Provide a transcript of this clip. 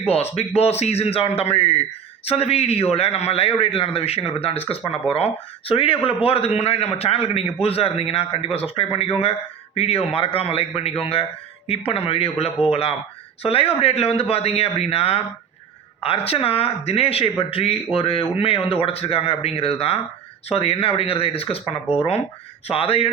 Bigg Boss season 7 Tamil. So அந்த வீடியோவில் நம்ம லைவ் டேட்டில் நடந்த விஷயங்கள் பற்றி தான் டிஸ்கஸ் பண்ண போகிறோம். ஸோ வீடியோக்குள்ளே போகிறதுக்கு முன்னாடி நம்ம சேனலுக்கு நீங்கள் புதுசாக இருந்தீங்கன்னா கண்டிப்பாக சப்ஸ்கிரைப் பண்ணிக்கோங்க, வீடியோ மறக்காமல் லைக் பண்ணிக்கோங்க. இப்போ நம்ம வீடியோக்குள்ளே போகலாம். ஸோ லைவ் அப்டேட்டில் வந்து பார்த்தீங்க அப்படின்னா அர்ச்சனா தினேஷை பற்றி ஒரு உண்மையை வந்து உடச்சிருக்காங்க அப்படிங்கிறது தான். ஸோ அது என்ன அப்படிங்கிறத டிஸ்கஸ் பண்ண போகிறோம். ஸோ அதை